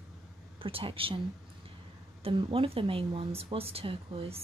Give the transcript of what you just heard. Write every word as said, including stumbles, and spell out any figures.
protection. The, one of the main ones was turquoise.